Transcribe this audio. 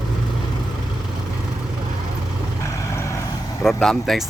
รถดำแต่ง